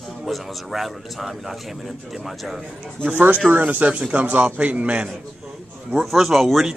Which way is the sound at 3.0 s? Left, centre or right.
Right.